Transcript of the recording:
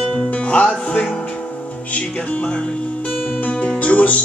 I think she got married to a